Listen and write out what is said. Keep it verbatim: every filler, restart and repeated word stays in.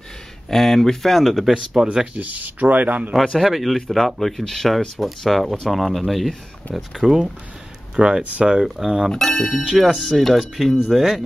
And we found that the best spot is actually just straight under. All right, so how about you lift it up, Luke, and show us what's, uh, what's on underneath. That's cool. Great, so, um, so you can just see those pins there.